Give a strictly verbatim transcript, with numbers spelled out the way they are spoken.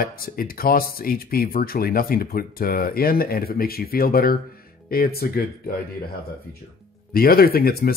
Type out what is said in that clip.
It costs H P virtually nothing to put uh, in, and if it makes you feel better, it's a good idea to have that feature. The other thing that's missing